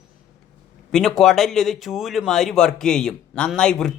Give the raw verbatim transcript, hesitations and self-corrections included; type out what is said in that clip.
പിന്നെ കുടലിൽ ഇത് ചൂലുമാതിരി വർക്ക് ചെയ്യും, നന്നായി വൃത്തി.